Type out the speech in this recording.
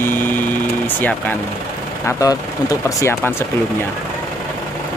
Disiapkan atau untuk persiapan sebelumnya.